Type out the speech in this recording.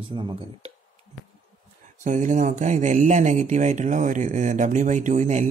നമുക്ക് കിട്ടും. സോ ഇതിൽ നമുക്ക് ഇതെല്ലാം നെഗറ്റീവായിട്ടുള്ള ഒരു ഡബ്ല്യു ബൈ ടുവിന്.